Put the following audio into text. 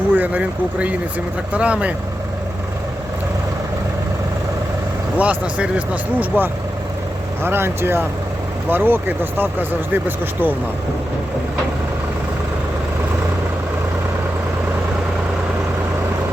Торгує на ринку України цими тракторами. Власна сервісна служба, гарантія 2 роки, доставка завжди безкоштовна.